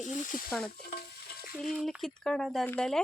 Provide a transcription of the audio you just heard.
ಇಲ್ಲಿ ಕಿತ್ಕೊಳುತ್ತೆ. ಇಲ್ಲಿ ಕಿತ್ಕೊಳ್ಳೋದಲ್ದಲೆ.